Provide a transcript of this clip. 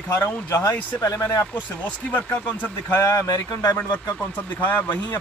दिखा रहा हूं। जहां इससे पहले मैंने आपको स्वारोवस्की वर्क का कॉन्सेप्ट दिखाया है, American diamond work का कॉन्सेप्ट दिखाया, वहीं अब।